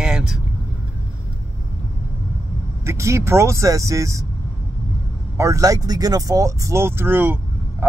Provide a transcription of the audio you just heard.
And the key processes are likely going to flow through.